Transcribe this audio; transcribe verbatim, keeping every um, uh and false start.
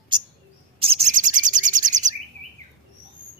(no speech)